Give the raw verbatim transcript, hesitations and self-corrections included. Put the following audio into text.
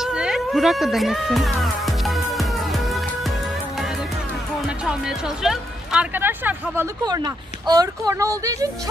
Burak da denesin. Bu arada küçük bir korna çalmaya çalışıyoruz. Arkadaşlar, havalı korna. Ağır korna olduğu için.